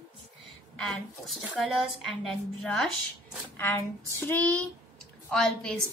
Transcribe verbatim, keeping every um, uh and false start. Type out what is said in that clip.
And poster colors and then brush and three oil pastel.